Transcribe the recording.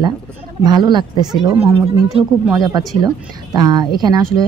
ভালো লাগতেছিল, মোহাম্মদ মিন্থেও খুব মজা পাচ্ছিল। তা এখানে আসলে।